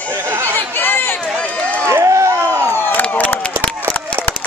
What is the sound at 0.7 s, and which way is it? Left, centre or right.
Chatter, left.